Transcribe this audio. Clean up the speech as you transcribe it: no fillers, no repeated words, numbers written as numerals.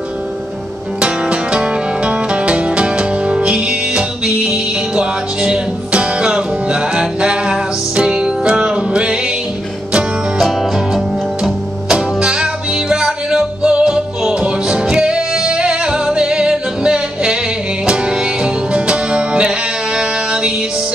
You be watching from a lighthouse, safe from rain. I'll be riding a four-horse gal in the main. Now these